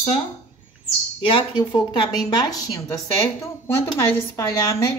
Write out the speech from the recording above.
E aqui o fogo tá bem baixinho, tá certo? Quanto mais espalhar, melhor.